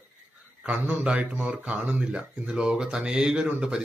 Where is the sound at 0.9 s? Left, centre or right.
Right.